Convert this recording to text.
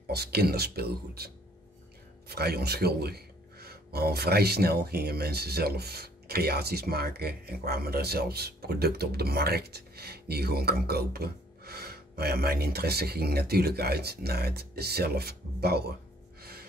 Als kinderspeelgoed. Vrij onschuldig, maar al vrij snel gingen mensen zelf creaties maken en kwamen er zelfs producten op de markt die je gewoon kan kopen. Maar ja, mijn interesse ging natuurlijk uit naar het zelf bouwen.